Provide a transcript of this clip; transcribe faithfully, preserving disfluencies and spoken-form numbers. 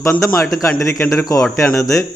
നിർബന്ധമായിട്ടും കണ്ടിരിക്കേണ്ട ഒരു കോട്ടയാണിത്.